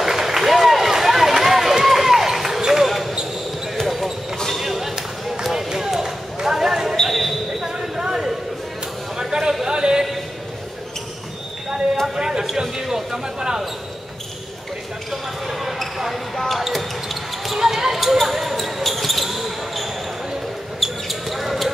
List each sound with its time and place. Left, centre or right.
0.0 s run: centre
2.6 s basketball bounce: centre
2.9 s basketball bounce: centre
5.8 s a sound: centre
7.1 s basketball bounce: centre
7.6 s a sound: centre
12.2 s a sound: centre
15.0 s basketball bounce: centre
15.8 s basketball bounce: centre
17.6 s basketball bounce: centre
20.8 s basketball bounce: centre